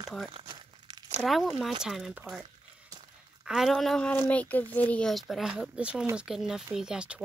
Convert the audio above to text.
Part. But I want my time in part. I don't know how to make good videos, but I hope this one was good enough for you guys to watch.